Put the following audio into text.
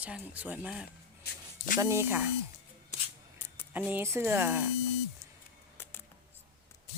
ชั่นสวยมาก แล้วก็นี่ค่ะ อันนี้เสื้อ